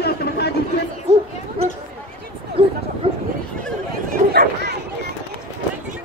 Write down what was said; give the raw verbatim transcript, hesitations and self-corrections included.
Выходите.